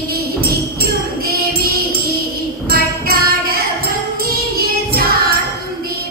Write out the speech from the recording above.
ദേവി പട്ടാട ഭംഗിയിൽ ചാർത്തും.